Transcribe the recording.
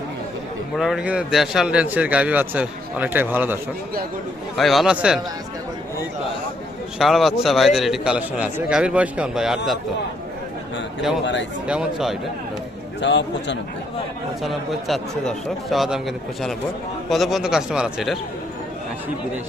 মোটামুটি কিন্তু দেশাল রেঞ্জের গাভী বাচ্চা অনেকটাই ভালো দর্শক। ভাই ভালো আছেন? ষাঁড় বাচ্চা ভাইদের এটি কালেকশন আছে। গাভীর বয়স কেমন ভাই? 8 দাঁত তো। কেমন কেমন চাও এটা? চাওয়া 95। 95 চাচ্ছে দর্শক, চাওয়া দাম কিন্তু 95। কত পর্যন্ত কাস্টমার আছে এটার? 80 82।